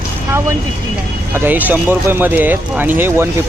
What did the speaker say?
हा 150ला आहे. अच्छा, हे 100 रुपयेमध्ये आहेत आणि हे 150.